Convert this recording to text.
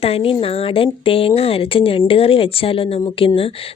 തനി നാടൻ തേങ്ങ അരച്ച ഞണ്ട് കറി വെച്ചാലോ നമുക്കിന്ന്?